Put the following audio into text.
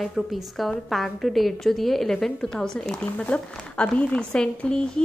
Rupees का। और packed date जो दी है 11/2018, मतलब अभी रिसेंटली ही।